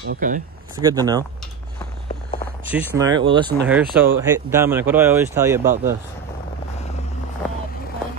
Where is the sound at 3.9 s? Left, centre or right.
Centre.